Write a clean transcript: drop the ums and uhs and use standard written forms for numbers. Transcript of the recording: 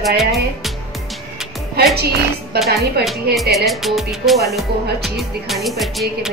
लगाया है। हर चीज़ बतानी पड़ती है टेलर को, पीको वालों को हर चीज़ दिखानी पड़ती है कि।